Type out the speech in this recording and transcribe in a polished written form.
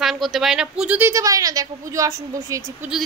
স্নান করতে পারি না, পুজো দিতে পারি না। দেখো পুজো আসন বসিয়েছি, পুজো।